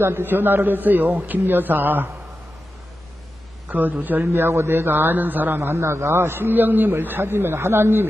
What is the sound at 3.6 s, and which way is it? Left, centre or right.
Speech, right.